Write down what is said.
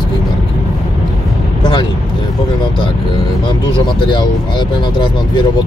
Marki. Kochani, powiem Wam tak, mam dużo materiałów, ale powiem Wam teraz, mam dwie roboty.